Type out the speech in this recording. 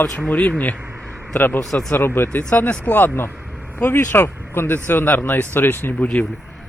Рівні треба все це робити. І це не складно. Повішав кондиціонер на історичній будівлі.